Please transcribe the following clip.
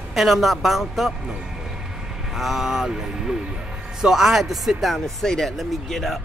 And I'm not bound up no more. Hallelujah. So I had to sit down and say that. Let me get up.